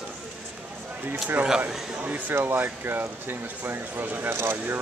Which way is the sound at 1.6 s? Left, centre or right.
Right.